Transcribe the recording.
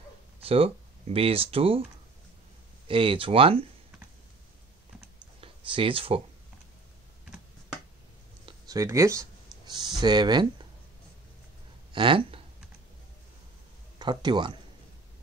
So B is 2, A is 1, C is 4. So it gives 7 and 31.